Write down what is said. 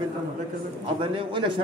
عضلة ولا.